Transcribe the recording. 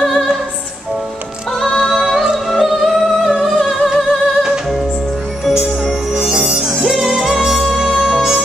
Almost.